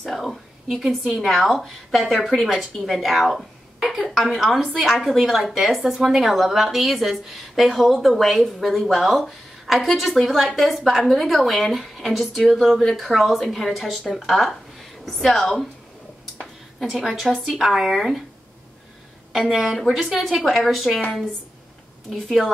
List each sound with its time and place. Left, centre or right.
0.0 s a woman's voice: centre
16.8 s a woman's voice: centre
19.3 s a woman's voice: centre
22.1 s a woman's voice: centre